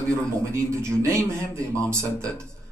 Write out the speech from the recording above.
Amir al-Mu'mineen, did you name him? The Imam said that